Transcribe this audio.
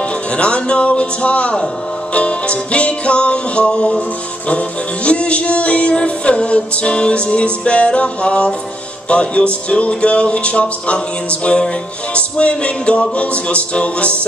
And I know it's hard to become whole when you're usually referred to as his better half. But you're still the girl who chops onions wearing swimming goggles. You're still the